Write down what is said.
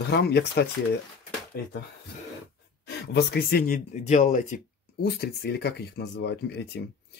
Грамм. Я, кстати, в воскресенье делал эти устрицы, или как их называют, эти.